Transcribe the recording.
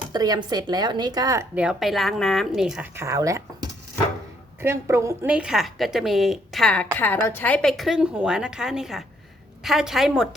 เตรียมเสร็จแล้วนี่ก็เดี๋ยวไปล้างน้ำนี่ค่ะ ขาวแล้ว เครื่องปรุงนี่ค่ะ ก็จะมีข่าเราใช้ไปครึ่งหัวนะคะนี่ค่ะ ถ้าใช้หมด